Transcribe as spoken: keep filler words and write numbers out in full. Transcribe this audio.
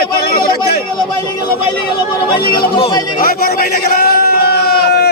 বাইলে গেল, বাইলে গেল, বড় বাইলে গেল। বড় বাইলে গেল।